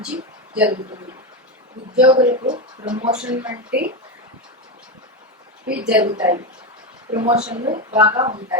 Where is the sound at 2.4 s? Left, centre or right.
Centre.